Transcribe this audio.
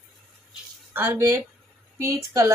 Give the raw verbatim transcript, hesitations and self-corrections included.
और बे peach colour.